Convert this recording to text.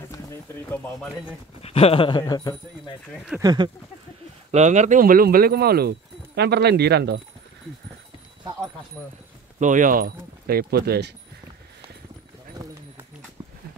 Ini cerita mau malah ini. Lho ngerti umbel-umbel iku mau lho. Kan perlendiran to. Sak orgasme. Lho yo, ribut wis.